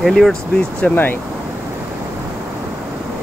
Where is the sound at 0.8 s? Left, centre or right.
Left.